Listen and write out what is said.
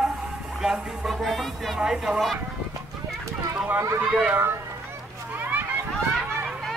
Ganti performance yang lain ya, Bang. Hitungan ketiga ya.